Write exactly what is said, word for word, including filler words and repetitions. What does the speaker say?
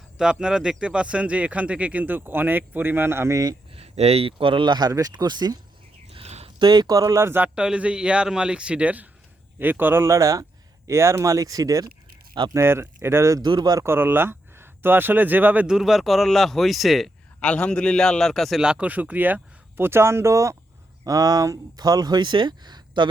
তো আপনারা দেখতে পাচ্ছেন যে এখান থেকে কিন্তু অনেক পরিমাণ আমি এই করলা হারভেস্ট করছি। তো এই করলার জাতটা হলো যে এয়ার মালিক সিডের, এই করলাটা এয়ার মালিক সিডের, আপনার এটা হলো দুর্বার করলা। তো আসলে যেভাবে দুর্বার করলা হইছে, আলহামদুলিল্লাহ, আল্লাহর কাছে লাখো শুক্রিয়া, প্রচণ্ড ফল হইছে। তবে।